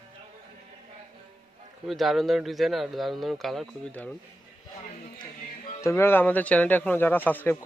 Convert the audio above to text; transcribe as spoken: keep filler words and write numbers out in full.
খুবই দারুণ দারুণ ডিজাইন আর দারুণ দারুণ কালার, খুবই দারুণ। তো ভিউয়ার্স, আমাদের চ্যানেলটা এখনও যারা সাবস্ক্রাইব